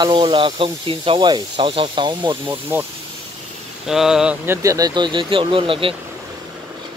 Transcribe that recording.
Zalo là 0967 666 111. Nhân tiện đây tôi giới thiệu luôn là cái.